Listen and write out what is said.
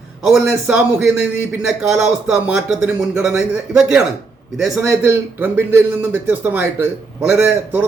അതുപോലെ തന്നെ സാമൂഹിക നീതി, പിന്നെ കാലാവസ്ഥാ മാറ്റത്തിന് മുൻഗണന, ഇവയൊക്കെയാണ്. വിദേശ നയത്തിൽ ട്രംപിന്റെ നിന്നും വ്യത്യസ്തമായിട്ട് വളരെ തുറന്ന.